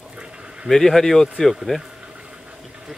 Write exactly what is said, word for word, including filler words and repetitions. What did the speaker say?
メリハリを強くね。